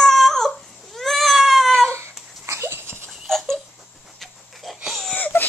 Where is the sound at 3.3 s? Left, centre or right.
Centre.